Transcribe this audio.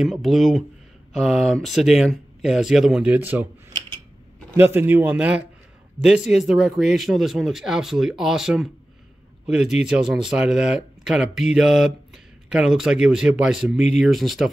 Blue sedan as the other one did. So nothing new on that. This is the recreational. This one looks absolutely awesome. Look at the details on the side of that. Kind of beat up. Kind of looks like it was hit by some meteors and stuff.